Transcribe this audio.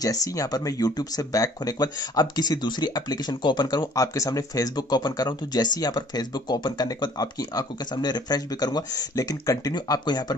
जैसे यहाँ पर मैं यूट्यूब से बैक होने के बाद अब किसी दूसरी एप्लीकेशन को ओपन करूँ, आपके सामने फेसबुक को ओपन कर रहा हूँ, तो जैसे यहाँ पर फेसबुक को ओपन करने के बाद आपकी आंखों के सामने रिफ्रेश भी करूंगा, लेकिन कंटिन्यू आपको यहाँ पर।